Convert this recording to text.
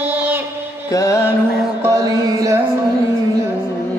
كانوا قليلا.